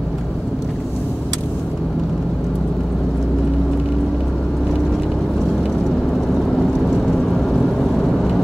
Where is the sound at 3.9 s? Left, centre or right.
Centre.